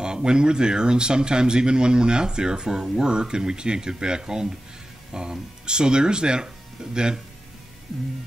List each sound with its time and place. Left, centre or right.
0.0 s speech: right